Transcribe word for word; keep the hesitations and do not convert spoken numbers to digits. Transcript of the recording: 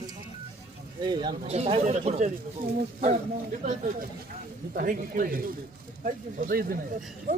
आहे की.